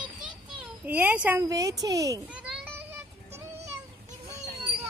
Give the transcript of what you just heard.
Yes, I'm waiting.